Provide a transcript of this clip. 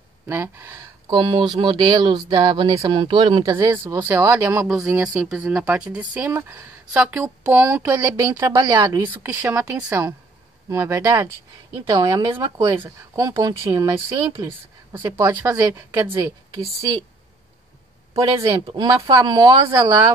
Né? Como os modelos da Vanessa Montoro, muitas vezes você olha, é uma blusinha simples na parte de cima, só que o ponto ele é bem trabalhado, isso que chama atenção, não é verdade? Então, é a mesma coisa, com um pontinho mais simples, você pode fazer, quer dizer, que se, por exemplo, uma famosa lá